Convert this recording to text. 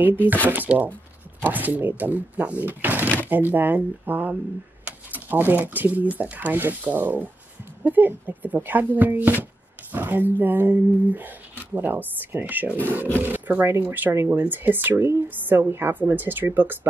Made these books, well, Austin made them, not me. And then all the activities that kind of go with it, like the vocabulary. And then what else can I show you? For writing, we're starting women's history. So we have women's history books, but